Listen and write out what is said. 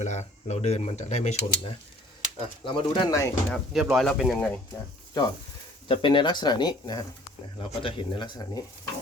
เวลาเราเดินมันจะได้ไม่ชนนะ อ่ะเรามาดูด้านในนะครับ เรียบร้อยแล้วเป็นยังไงนะก็ จะเป็นในลักษณะนี้นะฮะนะเราก็จะเห็นในลักษณะนี้